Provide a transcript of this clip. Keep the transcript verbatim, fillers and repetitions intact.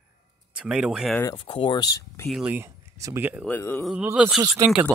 Tomato Head, of course, Peely. So we got, let's just think of